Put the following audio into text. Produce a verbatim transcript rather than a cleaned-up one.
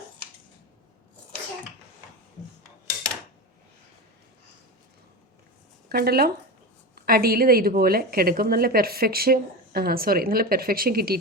കണ്ടല്ലോ, അടിയിൽ ഇതുപോലെ കിടക്കും. നല്ല പെർഫെക്ഷൻ, സോറി, നല്ല പെർഫെക്ഷൻ കിട്ടി.